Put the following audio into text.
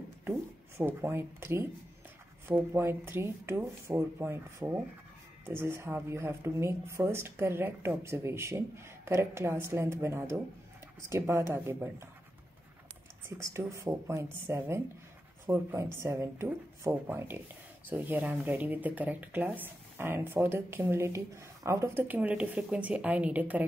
To 4.3, 4.3 to 4.4. This is how you have to make first correct observation, correct class length बना दो, उसके बाद आगे बढ़ना। 6 to 4.7, 4.7 to 4.8. So here I am ready with the correct class, and for the cumulative, out of the cumulative frequency I need a correct